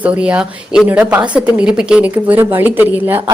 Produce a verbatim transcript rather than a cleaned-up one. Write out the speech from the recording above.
சூர்யா, என்னோட பாசத்தை நிரூபிக்க எனக்கு வேற வழி தெரியல.